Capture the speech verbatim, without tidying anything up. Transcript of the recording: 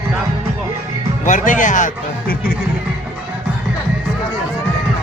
वरती घ्या हात.